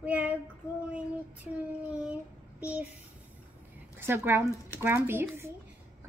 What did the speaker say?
We are going to need beef. So ground beef.